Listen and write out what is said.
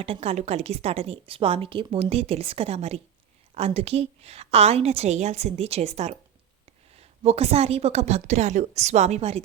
ఆటంకాలు కలిగిస్తాడని స్వామికి ముందే తెలుసు కదా మరి. అందుకే ఆయన చేయాల్సింది చేస్తారు. ఒకసారి ఒక భక్తురాలు స్వామివారి